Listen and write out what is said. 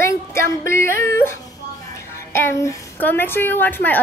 Link down below. And go make sure you watch my